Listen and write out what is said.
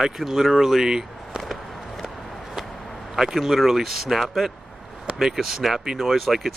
I can literally snap it, make a snappy noise like it's